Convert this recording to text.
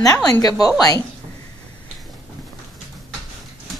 That one, good boy.